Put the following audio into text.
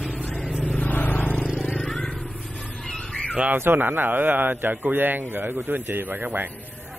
Rồi số hình ảnh ở chợ Cô Giang gửi cô chú anh chị và các bạn.